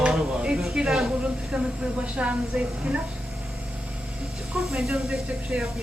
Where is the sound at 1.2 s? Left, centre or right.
Centre.